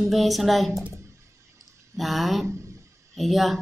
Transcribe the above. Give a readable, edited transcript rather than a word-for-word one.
V sang đây. Đấy, thấy chưa?